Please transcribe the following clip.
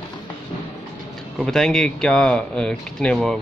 को बताएंगे क्या कितने?